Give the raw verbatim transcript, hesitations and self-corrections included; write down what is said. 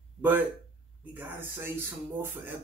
But we gotta save some more for